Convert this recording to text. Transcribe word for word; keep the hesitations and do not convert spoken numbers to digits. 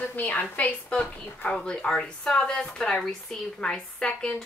With me on Facebook, you probably already saw this, but I received my second